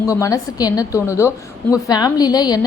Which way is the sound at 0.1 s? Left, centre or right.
Centre.